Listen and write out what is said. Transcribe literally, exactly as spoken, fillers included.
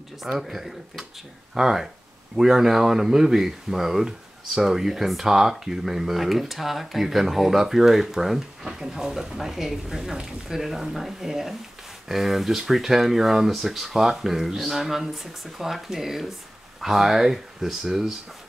Just a Okay. regular picture. All right. We are now on a movie mode, so you can Yes. talk, you may move. I can talk. I may You can hold move. up your apron. I can hold up my apron. I can put it on my head. And just pretend you're on the six o'clock news. And I'm on the six o'clock news. Hi, this is